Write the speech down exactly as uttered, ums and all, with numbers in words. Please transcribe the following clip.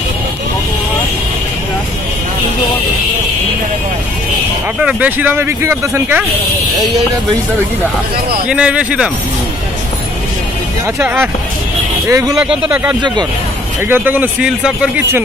আপনারা বেশি দামে বিক্রি করতেছেন কে? এই এইটা বেশি দামে কিনা? কিনাই বেশি দাম। আচ্ছা, আর এইগুলা কতটা কার্যকর? এগুলো তো কোনো সিল সাপের কিচ্ছু।